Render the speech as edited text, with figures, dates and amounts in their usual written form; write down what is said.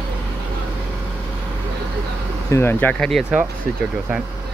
现在加开列车4993。